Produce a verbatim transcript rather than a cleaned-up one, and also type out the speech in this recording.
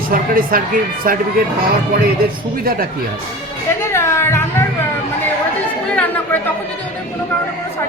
সরকারি সার্টিফিকেট পাওয়ার পরে এদের সুবিধাটা কী হবে? এদের আহ, রান্নার আহ, মানে ওরা যে স্কুলে রান্না করে, তখন যদি ওদের কোনো কারণে কোনো।